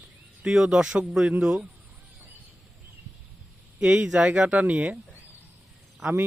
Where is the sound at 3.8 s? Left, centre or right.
Centre.